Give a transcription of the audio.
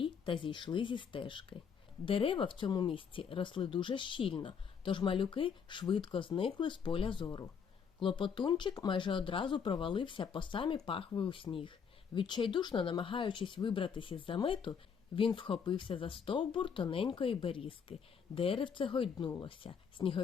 Та зійшли зі стежки. Дерева в цьому місці росли дуже щільно, тож малюки швидко зникли з поля зору. Клопотунчик майже одразу провалився по самі пахви у сніг. Відчайдушно намагаючись вибратися із замету, він вхопився за стовбур тоненької берізки. Деревце гойднулося.